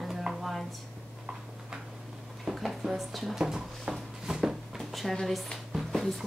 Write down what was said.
And the white. Okay, first check this.